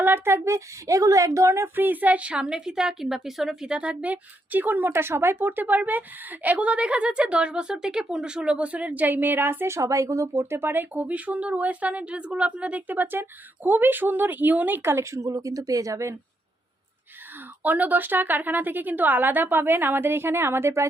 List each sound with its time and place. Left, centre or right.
0.0 s speech: right
1.7 s a woman's voice: right
4.9 s a woman's voice: right
9.7 s speech: right
17.6 s speech: right